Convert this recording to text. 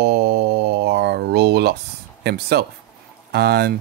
Aurolus himself. And